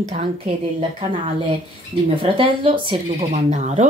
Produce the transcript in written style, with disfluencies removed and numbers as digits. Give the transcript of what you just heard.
Anche del canale di mio fratello Serlupo Mannaro.